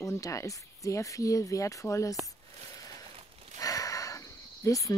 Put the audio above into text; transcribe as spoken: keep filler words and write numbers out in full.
Und da ist sehr viel wertvolles Wissen.